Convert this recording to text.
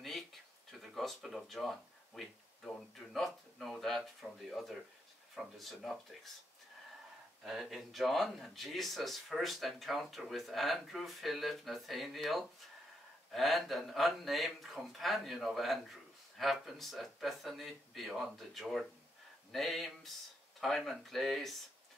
Unique to the Gospel of John. We do not know that from the synoptics. In John, Jesus' first encounter with Andrew, Philip, Nathanael, and an unnamed companion of Andrew happens at Bethany beyond the Jordan. Names, time and place.